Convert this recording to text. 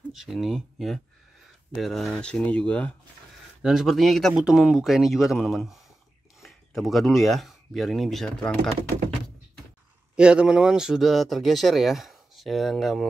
Sini ya, daerah sini juga. Dan sepertinya kita butuh membuka ini juga teman-teman. Kita buka dulu ya, biar ini bisa terangkat. Ya teman-teman, sudah tergeser ya. Saya nggak mau.